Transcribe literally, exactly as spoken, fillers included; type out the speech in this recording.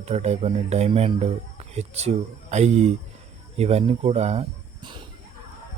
Type అని, diamond, H, I ఇవన్నీ కూడా.